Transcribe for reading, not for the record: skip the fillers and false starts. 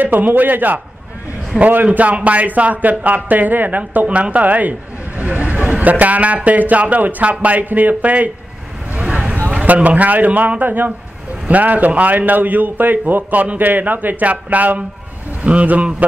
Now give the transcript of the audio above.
6ហើយចុះ អូយ មិនចង់បែកសោះ គិតអត់ទេទេ អាហ្នឹងទុកហ្នឹងទៅអី តែកាលណាទេសចប់ទៅ វាឆាប់បែកគ្នាពេក ប៉ិនបង្ហើយត្មងទៅខ្ញុំណា កុំឲ្យនៅយូរពេក ព្រោះកុនគេណោះ គេចាប់ដើម។